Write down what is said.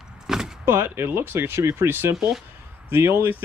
But it looks like it should be pretty simple. The only